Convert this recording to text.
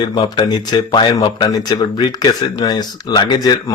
মাপটা নিচ্ছে, পায়ের মাপটা নিচ্ছে, এবার ব্রিফকেসের মানে লাগেজের।